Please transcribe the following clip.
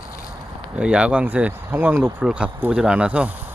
야광색 형광 로프를 갖고 오질 않아서.